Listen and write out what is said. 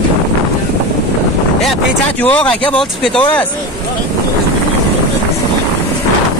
Pechat yo'q aka, bo'lib chiqib ketaverasiz.